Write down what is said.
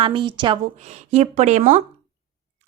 హామీ ఇచ్చావు. ఇప్పుడేమో